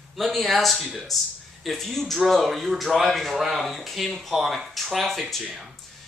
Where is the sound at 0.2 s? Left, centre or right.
Centre.